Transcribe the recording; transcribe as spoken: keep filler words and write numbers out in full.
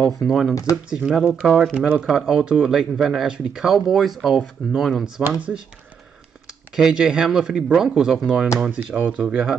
Auf neunundsiebzig Metal Card, Metal Card Auto, Leighton Vander Esch für die Cowboys auf neunundzwanzig. K J Hamler für die Broncos auf neunundneunzig Auto. Wir hatten